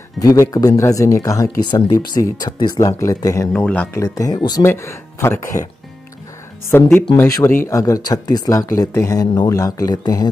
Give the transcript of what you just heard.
विवेक बिंद्रा जी ने कहा कि संदीप सिंह 36 लाख लेते हैं, 9 लाख लेते हैं, उसमें फर्क है। संदीप महेश्वरी अगर 36 लाख लेते हैं, 9 लाख लेते हैं,